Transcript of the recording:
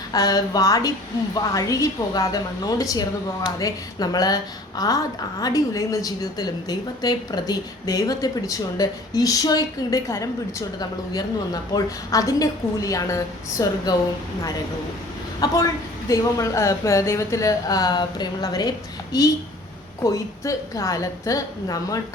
വാടി അഴുകിപ്പോകാതെ, മണ്ണോട് ചേർന്ന് പോകാതെ നമ്മൾ ആ ആടി ഉലയുന്ന ജീവിതത്തിലും ദൈവത്തെ പ്രതി, ദൈവത്തെ പിടിച്ചുകൊണ്ട്, ഈശോയുടെ കരം പിടിച്ചുകൊണ്ട് നമ്മൾ ഉയർന്നു വന്നപ്പോൾ അതിന്റെ കൂലിയാണ് സ്വർഗവും നരകവും. അപ്പോൾ ദൈവത്തിൽ പ്രിയമുള്ളവരെ, ഈ കൊയ്ത്ത് കാലത്ത് നമ്മൾ.